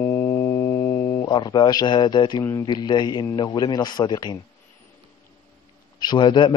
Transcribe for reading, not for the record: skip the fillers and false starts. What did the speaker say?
أربع شهادات بالله إنه لمن الصادقين. شهداء.